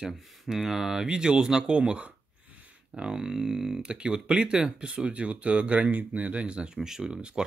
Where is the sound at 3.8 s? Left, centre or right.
Right.